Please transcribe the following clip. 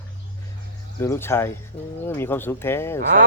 ดูลูกชาย มีความสุขแท้ลูกชาย